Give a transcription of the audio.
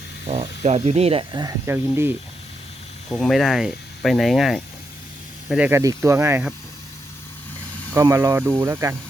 ก็จอดอยู่นี่แหละนะเจ้าอินดี้ คงไม่ได้ไปไหนง่าย ไม่ได้กระดิกตัวง่ายครับ ก็มารอดูแล้วกัน